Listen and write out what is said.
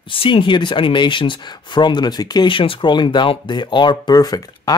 Seeing here these animations from the notification scrolling down, they are perfect.